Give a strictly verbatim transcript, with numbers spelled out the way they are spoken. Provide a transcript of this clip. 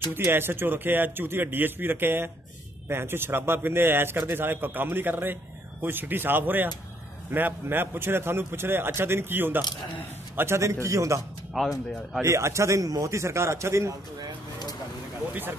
چوتیا ایس ایچ او رکھے آ، چوتیا ڈی ایس پی رکھے آ۔ بھین چو شراباں پیندے، عیش کردے سالے، ک- کم نہیں کر رہے کوئی۔ سٹی صاف ہو رہیا۔ میں میں پچھ رہیا تہانوں، پچھ رہیا، اچھا دن کی ہوندا؟ اچھا دن کی ہوندا؟ آ دیندے آ۔ ایہہ اچھا دن، مودی سرکار اچھا دن، مودی سرکار۔